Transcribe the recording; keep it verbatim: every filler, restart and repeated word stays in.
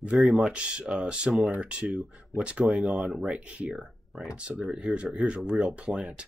Very much uh, similar to what's going on right here, right? So there, here's a, here's a real plant.